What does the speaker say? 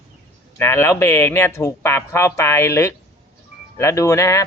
นะแล้วเบรกเนี่ยถูกปรับเข้าไปลึก แล้วดูนะฮะ